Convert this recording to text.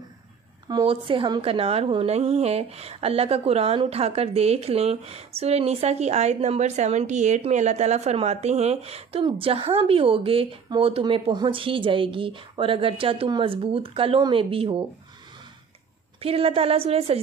मौत से हम कनार होना ही है। अल्लाह का कुरान उठाकर देख लें। सूरह निसा की आयत नंबर 78 में अल्लाह ताला फ़रमाते हैं, तुम जहाँ भी होगे मौत तुम्हें पहुँच ही जाएगी, और अगरचा तुम मजबूत कलों में भी हो। फिर अल्लाह ताला सूरह।